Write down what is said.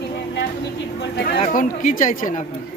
না, তুমি ঠিক বলবে না। এখন কি চাইছেন আপনি?